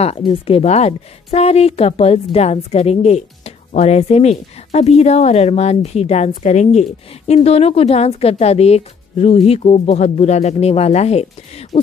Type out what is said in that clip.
जिसके बाद सारे कपल्स डांस करेंगे और ऐसे में अभीरा और अरमान भी डांस करेंगे। इन दोनों को डांस करता देख रूही को बहुत बुरा लगने वाला है।